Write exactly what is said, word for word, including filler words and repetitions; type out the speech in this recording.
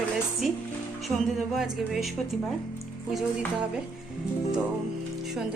চলে এসেছি, সন্ধে দেবো। আজকে বৃহস্পতিবার, পুজোও দিতে হবে, তো সন্ধে।